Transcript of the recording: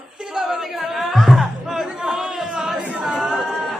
இதுக்குதான் வந்தீங்களாடா? இதுக்குதான் வந்தீங்க, பாவிங்களா?